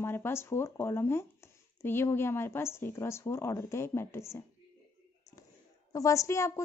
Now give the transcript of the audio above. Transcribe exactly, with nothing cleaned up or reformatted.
हमारे पास four column है। तो ये हो गया हमारे पास three cross four order का एक मैट्रिक्स है। तो फर्स्टली आपको।